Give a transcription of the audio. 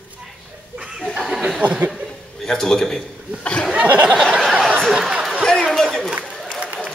You have to look at me. Can't even look at me.